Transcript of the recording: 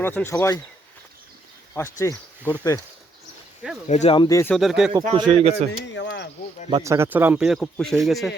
আছেন সবাই? আসছি ঘুরতে। এই যে আম দিয়েছে ওদেরকে, খুব খুশি হয়ে গেছে। বাচ্চা কাচ্চারা আম পেয়ে খুব খুশি হয়ে গেছে।